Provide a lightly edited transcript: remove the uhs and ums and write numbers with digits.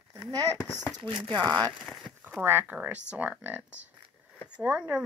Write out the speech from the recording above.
Next, we got cracker assortment. 4